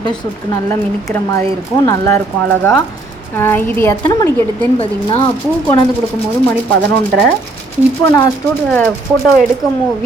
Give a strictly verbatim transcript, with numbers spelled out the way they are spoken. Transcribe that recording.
ஷூட்க்கு நல்லா மினுக்கிற மாதிரி இருக்கும், நல்லாயிருக்கும் அழகாக. இது எத்தனை மணிக்கு எடுத்தேன்னு பார்த்தீங்கன்னா, பூ கொண்டாந்து கொடுக்கும்போது மணி பதினொன்றரை. இப்போ நான் ஸ்டூ ஃபோட்டோ எடுக்கும்.